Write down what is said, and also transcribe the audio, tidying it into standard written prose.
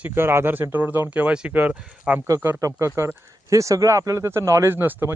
कर, आधार सेंटरवर जाऊन KYC कर, अमकं कर, टमकं कर, हे सगळं आपल्याला त्याचं नॉलेज नसतं.